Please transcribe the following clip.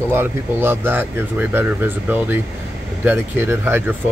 A lot of people love that, gives way better visibility. A dedicated hydrophobic.